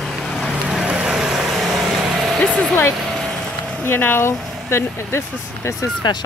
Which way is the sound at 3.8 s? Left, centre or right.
Left.